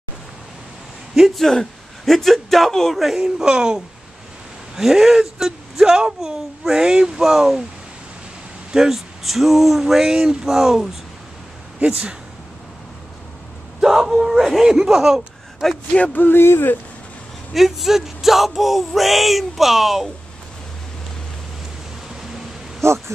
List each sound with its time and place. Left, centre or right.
1.1 s speech: centre
3.0 s speech: centre
8.7 s speech: centre
11.8 s speech: right
13.7 s speech: centre
15.9 s speech: left
17.6 s speech: centre
22.8 s speech: right